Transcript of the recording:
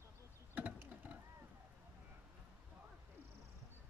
(no speech)